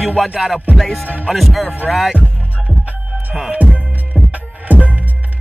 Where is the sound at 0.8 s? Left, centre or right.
Centre.